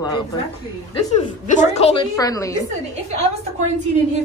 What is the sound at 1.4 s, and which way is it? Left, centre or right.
A woman's voice, left.